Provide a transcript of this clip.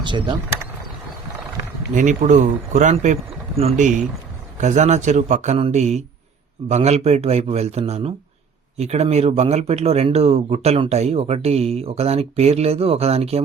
చేద్దాం. నేను ఇప్పుడు కురాన్పేట్ నుండి ఖజానా చెరువు పక్క నుండి బంగల్పేట్ వైపు వెళ్తున్నాను. ఇక్కడ మీరు బంగల్పేటలో రెండు గుట్టలు ఉంటాయి. ఒకదానికి పేరు లేదు, ఒకదానికి.